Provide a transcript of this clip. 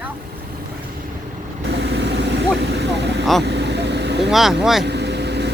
เอา ดึงมา ห้วย